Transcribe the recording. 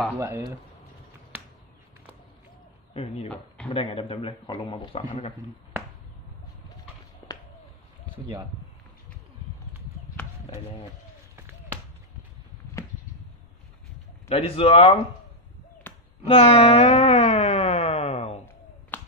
กูว่าเออ เออ นี่ดีกว่า ไม่ได้ไงดำๆเลย ขอลงมาบวก3,000แล้วกัน สุดยอด ได้แรก ได้ที่สอง น่าว